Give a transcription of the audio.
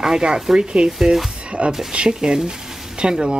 I got 3 cases of chicken tenderloin.